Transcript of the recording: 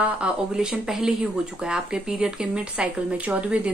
Ovulation पहले ही हो चुका है, आपके पीरियड के मिड साइकिल में 14वें दिन।